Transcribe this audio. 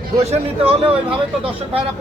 বসে নিতে হলে ওইভাবে তো দর্শক ভাইরা।